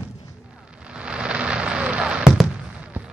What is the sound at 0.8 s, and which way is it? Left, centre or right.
Fireworks, centre.